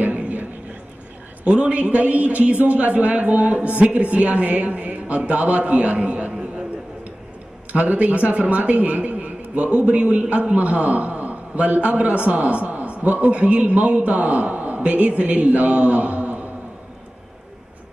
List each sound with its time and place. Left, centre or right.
0.1 s a sound: right
1.4 s a man's voice: right
7.7 s a man's voice: right